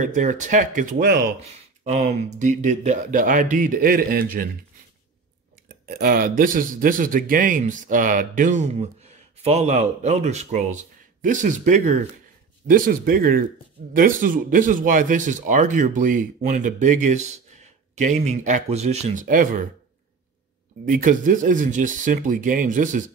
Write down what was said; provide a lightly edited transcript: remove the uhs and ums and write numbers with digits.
Their tech as well. The ID, the id engine. This is the games, Doom, Fallout, Elder Scrolls. This is bigger. This is bigger. This is why this is arguably one of the biggest gaming acquisitions ever. Because this isn't just simply games. This is